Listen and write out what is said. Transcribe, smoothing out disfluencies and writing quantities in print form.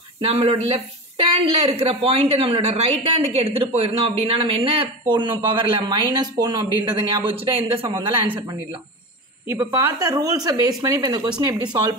நம்மளோட left handle இருக்கிற பாயிண்ட்டை நம்மளோட ரைட் ஹேண்டுக்கு எடுத்துகிட்டு போயிருந்தோம் அப்படின்னா நம்ம என்ன போடணும்? பவரில் மைனஸ் போடணும் அப்படின்றத ஞாபகம் வச்சுட்டா எந்த சம் வந்தாலும் ஆன்சர் பண்ணிடலாம். இப்போ பார்த்த ரூல்ஸை பேஸ் பண்ணி இப்போ இந்த கொஸ்டின் எப்படி சால்வ்